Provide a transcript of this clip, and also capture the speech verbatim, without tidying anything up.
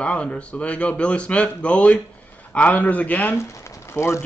Islanders. So there you go. Billy Smith, goalie. Islanders again for